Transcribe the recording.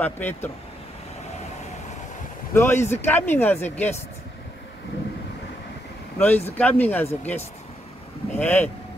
Petro. No, he's coming as a guest. No, he's coming as a guest.